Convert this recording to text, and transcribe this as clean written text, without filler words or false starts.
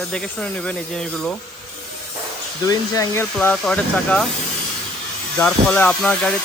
দেখে শুনে নেবেন এই জিনিসগুলো। 2 inch angle plus ওয়াটের চাকা, যার ফলে আপনার গাড়ি।